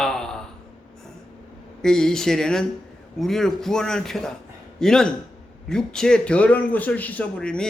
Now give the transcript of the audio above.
이 세례는 우리를 구원하는 표다. 이는 육체의 더러운 것을 씻어버림이.